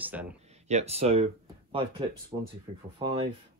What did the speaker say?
Then. Yep, so 5 clips, 1, 2, 3, 4, 5.